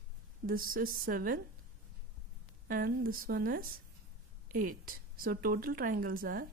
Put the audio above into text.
This is 7 and this one is 8. So total triangles are.